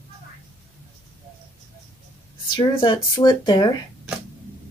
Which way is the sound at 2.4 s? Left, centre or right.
Centre.